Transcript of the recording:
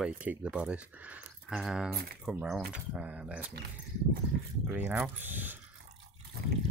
Where you keep the bodies. And come round, and there's my greenhouse.